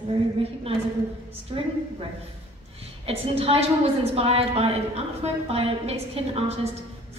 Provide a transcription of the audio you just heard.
Very recognizable string riff. Its title was inspired by an artwork by Mexican artist.